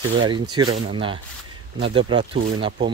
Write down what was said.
Вы ориентированы на доброту и на помощь.